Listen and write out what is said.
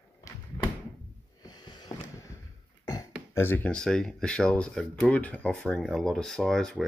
As you can see, the shelves are good, offering a lot of size where